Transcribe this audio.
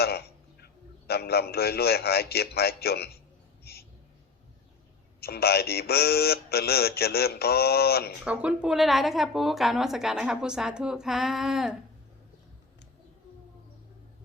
ง ร่ำๆ รวยๆ หายเจ็บหายจน สำบายดีเบิดไปเลย เจริญพร ขอบคุณปู่หลายๆ นะคะ ปู่ กราบนมัสการนะคะ ปู่ สาธุค่ะ